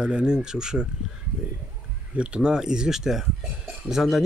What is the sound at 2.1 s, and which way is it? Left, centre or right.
Speech, centre.